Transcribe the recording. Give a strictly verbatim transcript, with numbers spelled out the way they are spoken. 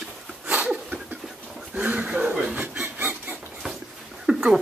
Where are you going? Go.